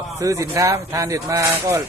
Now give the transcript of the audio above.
ซื้อสินค้าทางเน็ตมาก็